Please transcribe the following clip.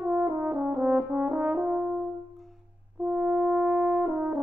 (no speech)